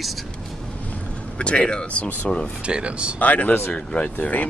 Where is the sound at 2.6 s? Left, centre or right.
Right.